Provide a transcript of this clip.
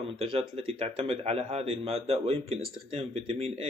المنتجات التي تعتمد على هذه المادة، ويمكن استخدام فيتامين A.